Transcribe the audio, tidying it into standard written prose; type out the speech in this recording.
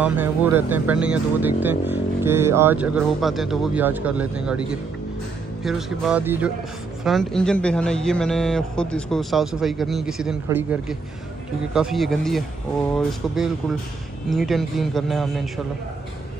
काम है वो रहते हैं पेंडिंग है, तो वो देखते हैं कि आज अगर हो पाते हैं तो वो भी आज कर लेते हैं गाड़ी के। फिर उसके बाद ये जो फ्रंट इंजन पे है ना, ये मैंने ख़ुद इसको साफ़ सफाई करनी है किसी दिन खड़ी करके, क्योंकि काफ़ी ये गंदी है और इसको बिल्कुल neat and clean करना है हमने इंशाल्लाह।